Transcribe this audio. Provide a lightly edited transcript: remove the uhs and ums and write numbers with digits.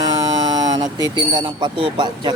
Nagtitinda ng patupa.